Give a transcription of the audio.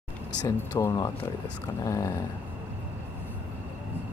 先頭のあたりですかね。